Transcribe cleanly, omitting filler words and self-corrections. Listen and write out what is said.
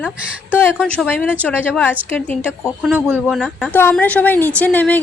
তো এখন সবাই মিলে চলে যাব। আজকের দিনটা কখনো ভুলবো না। তো আমরা সবাই নিচে নেমে।